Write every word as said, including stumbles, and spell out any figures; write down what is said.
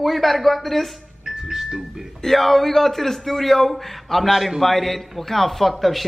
Where you about to go after this? To the stupid. Yo, we go to the studio. I'm not invited. What kind of fucked up shit?